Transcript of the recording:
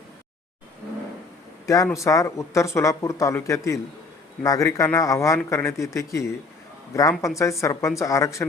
त्यानुसार उत्तर सोलापूर तालुक्यातील नागरिकांना आवाहन करण्यात येते की ग्रामपंचायत सरपंच आरक्षण.